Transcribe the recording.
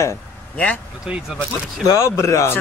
Nie? No to idź, zobaczymy, czy się Dobra.